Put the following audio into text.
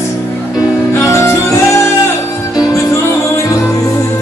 Now that you love with all your.